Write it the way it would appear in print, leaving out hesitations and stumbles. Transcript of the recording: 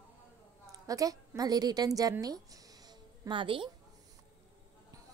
Okay, మళ్ళీ return journey మాది.